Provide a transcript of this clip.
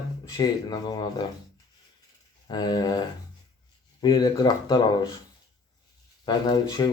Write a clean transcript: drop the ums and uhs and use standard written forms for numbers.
Şeydir, nə onun adı. Belə qratlar alır. Bəzən şey.